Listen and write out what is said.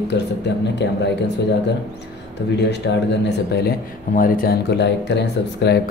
कर सकते हैं अपने कैमरा आइकन्स पे जाकर। तो वीडियो स्टार्ट करने से पहले हमारे चैनल को लाइक करें, सब्सक्राइब।